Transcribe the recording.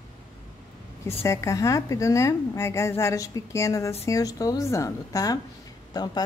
Que seca rápido, né? As áreas pequenas assim eu estou usando, tá? Então,